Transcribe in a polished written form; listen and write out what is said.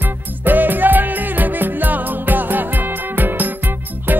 Stay a little bit longer.